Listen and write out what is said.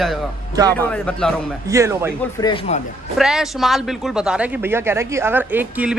Video में बतला रहा हूँ मैं। ये लो भाई, बिल्कुल फ्रेश माल है, फ्रेश माल बिल्कुल बता रहे हैं कि भैया कह रहे हैं कि अगर एक कील भी।